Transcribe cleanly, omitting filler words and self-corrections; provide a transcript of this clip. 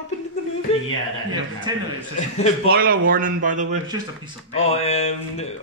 Happened in the movie. Yeah, Yeah, that did happen. but technically it's just Spoiler warning, by the way. It's just a piece of metal. Oh,